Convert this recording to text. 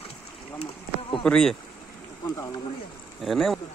Pukuriye. Ene.